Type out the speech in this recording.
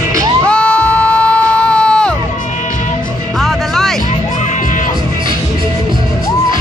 Oh! Oh, the light.